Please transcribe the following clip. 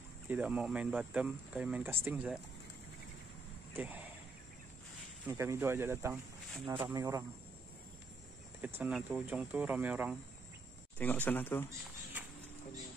Tidak mau main bottom, kami main casting saja. Okey. Ini kami dua aja datang. Sana ramai orang. Dekat sana tu, ujung tu ramai orang. Tengok sana tu.